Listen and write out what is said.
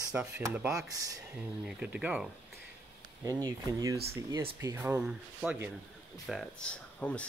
Stuff in the box and you're good to go. And you can use the ESPHome plugin that's Home